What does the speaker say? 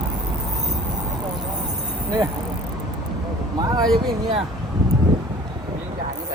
เนี่ย หมาอะไรจะวิ่งเนี่ย